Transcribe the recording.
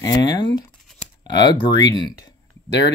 And a Greedent. There it